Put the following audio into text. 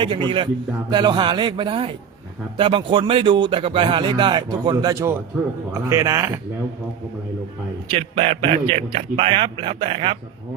ขอย่างนี้เลย แต่เราหาเลขไม่ได้ แต่บางคนไม่ได้ดูแต่กับการหาเลขได้ ทุกคนได้โชค โอเคนะ แล้วคล้องพวงมาลัยลงไป 7887 จัดไปครับ แล้วแต่ครับ สะท้อน